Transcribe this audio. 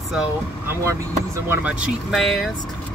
So I'm going to be using one of my cheap masks.